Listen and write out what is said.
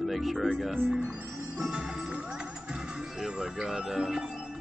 Make sure I got, see if I got.